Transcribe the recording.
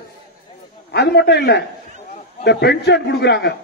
அது மட்டும் இல்ல, இந்த பென்ஷன் கொடுக்குறாங்க.